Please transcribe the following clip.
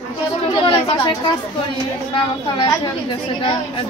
পরের বাসায় কাজ করি, বাবা ফালায় ফেলে গেছে।